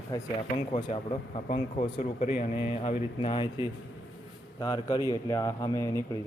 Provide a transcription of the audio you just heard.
દેખાય છે, આ પંખો છે આપણો. આ પંખો શરૂ કરી અને આવી રીતના અહીંથી ધાર કરીએ એટલે આ સામે નીકળી.